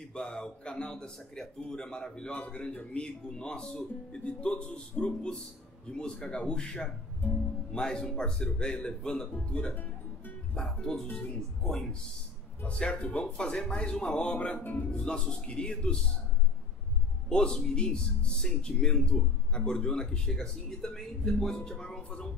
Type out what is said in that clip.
O canal dessa criatura maravilhosa, grande amigo nosso e de todos os grupos de música gaúcha. Mais um parceiro velho levando a cultura para todos os rincões, tá certo? Vamos fazer mais uma obra dos nossos queridos Os Mirins, Sentimento, acordeona que chega assim. E também depois no Chamar vamos fazer um